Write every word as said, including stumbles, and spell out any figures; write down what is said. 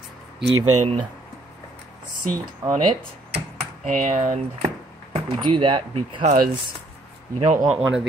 even seat on it. And we do that because you don't want one of